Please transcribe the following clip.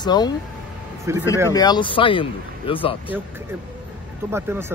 Felipe Melo saindo. Exato. Eu tô batendo essa